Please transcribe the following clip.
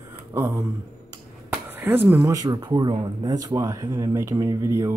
There hasn't been much to report on. That's why I haven't been making many videos.